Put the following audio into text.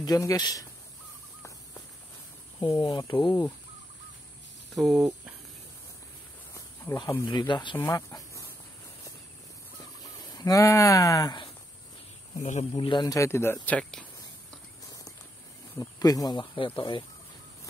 Hujan guys. Waduh. Tuh. Alhamdulillah semak. Nah, udah sebulan saya tidak cek. Lebih malah kayak tok.